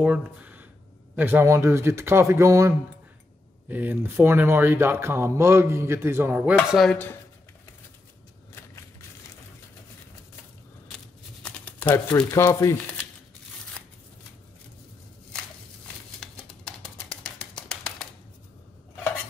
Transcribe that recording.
Next thing I want to do is get the coffee going in the foreignmre.com mug. You can get these on our website. Type 3 coffee.